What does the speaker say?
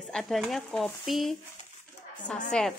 Adanya kopi saset.